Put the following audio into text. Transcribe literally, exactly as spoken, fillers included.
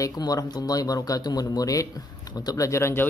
Assalamualaikum warahmatullahi wabarakatuh murid-murid. Untuk pelajaran Jawi.